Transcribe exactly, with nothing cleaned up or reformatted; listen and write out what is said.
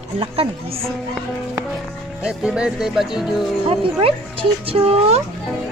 Alak ka, nag-isip. Happy birthday, Bachichu! Happy birthday, Chicho!